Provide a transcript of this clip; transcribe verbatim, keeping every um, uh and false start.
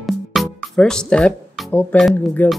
First step, open Google.